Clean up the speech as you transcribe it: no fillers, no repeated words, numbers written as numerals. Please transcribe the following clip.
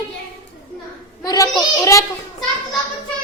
اورے رکھو، اورے رکھو۔